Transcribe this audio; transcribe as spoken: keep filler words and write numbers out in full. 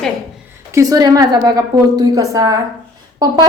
काय किशोर आहे माझा बघा, पळतोय कसा. पप्पा.